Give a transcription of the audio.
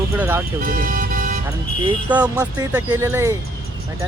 उघडं गाव ठेवलेले, कारण ते इतकं मस्त इथं केलेलं आहे.